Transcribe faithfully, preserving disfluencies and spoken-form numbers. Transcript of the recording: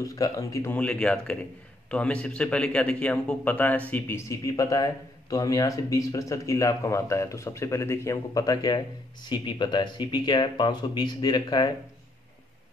उसका अंकित मूल्य ज्ञात करें। तो हमें सबसे पहले क्या देखिए, हमको पता है सीपी, सीपी पता है तो हम यहाँ से बीस प्रतिशत की लाभ कमाता है। तो सबसे पहले देखिए हमको पता क्या है, सीपी पता है। सीपी क्या है, पाँच सौ बीस दे रखा है।